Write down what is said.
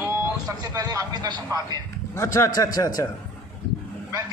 वो सबसे पहले आपके दर्शन पाते हैं। अच्छा अच्छा अच्छा अच्छा। मैं।